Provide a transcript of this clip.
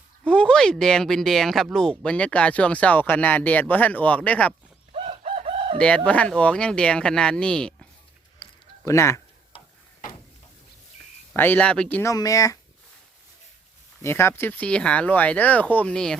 โอ้ยแดงเป็นแดงครับลูกบรรยากาศช่วงเช้าขนาดแดดบ่ทันออกเด้อครับ แดดบ่ทันออกยังแดงขนาดนี้ ปุ่นน่ะ ไปลาไปกินนมแม่ นี่ครับ14,500เด้อโคมนี่